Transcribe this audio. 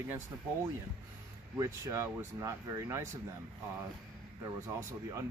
Against Napoleon, which was not very nice of them. There was also the